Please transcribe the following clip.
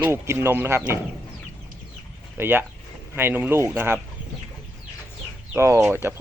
ลูกกินนมนะครับนี่ ระยะให้นมลูกนะครับ ก็จะ